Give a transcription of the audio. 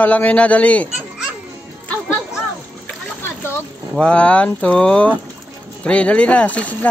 Langoy na, dali. Aw, aw, aw. Ano ka, dog? 1, 2, 3, dali na, sisid na.